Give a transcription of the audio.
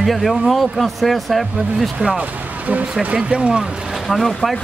Eu não alcancei essa época dos escravos, estou com 71 anos, mas meu pai